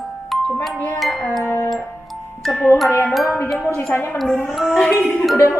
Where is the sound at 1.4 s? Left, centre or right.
Left.